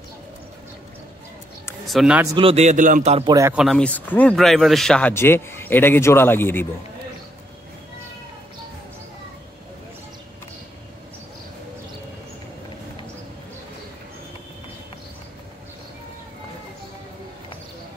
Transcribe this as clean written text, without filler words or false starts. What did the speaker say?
So নাটসগুলো দিয়ে দিলাম, তারপরে এখন আমি স্ক্রু ড্রাইভারের সাহায্যে এটাকে জোড়া লাগিয়ে দিব।